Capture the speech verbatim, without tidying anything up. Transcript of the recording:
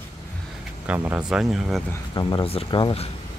Камера заднього виду, камера в зеркалах.